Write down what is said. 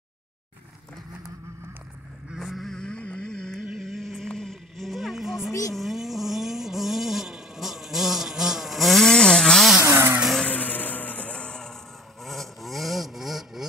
He's going full speed.